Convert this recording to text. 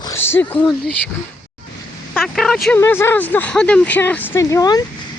Секундочку. Так, коротше, ми зараз доходимо через стадіон.